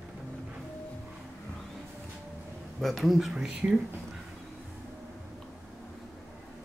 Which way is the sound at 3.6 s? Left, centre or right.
Right.